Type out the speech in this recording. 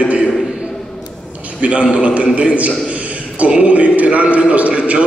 Dio, sfidando la tendenza comune imperante ai nostri giorni.